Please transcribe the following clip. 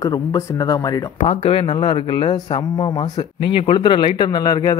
ரொம்ப சின்னதாக மாறிடும். பார்க்கவே நல்லா இருக்குல்ல, செம்ம மாசு. நீங்கள் கொளுத்துற லைட்டர் நல்லா இருக்கு.